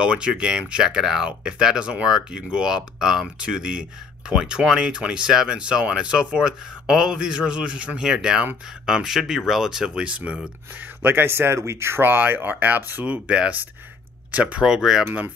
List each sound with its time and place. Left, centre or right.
0.0 s speech: centre
11.0 s speech: right; by 15.0 s centre